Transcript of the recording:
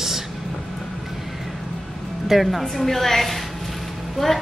They're not. He's gonna be like, what?